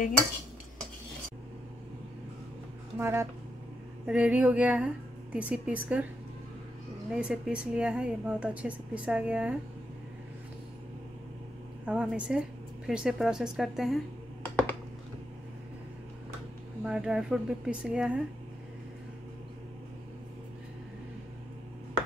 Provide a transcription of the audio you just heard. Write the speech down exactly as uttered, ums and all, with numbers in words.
हमारा रेडी हो गया है। तीसी पीस कर हमने इसे पीस लिया है, ये बहुत अच्छे से पीसा गया है। अब हम इसे फिर से प्रोसेस करते हैं। हमारा ड्राई फ्रूट भी पीस गया है।